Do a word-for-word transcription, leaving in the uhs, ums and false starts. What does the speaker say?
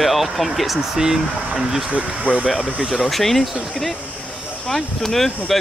Our pump gets insane and you just look well better because you're all shiny, so it's great. It's fine. So now we've got to